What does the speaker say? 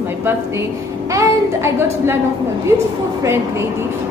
My birthday, and I got to learn off my beautiful friend Lady.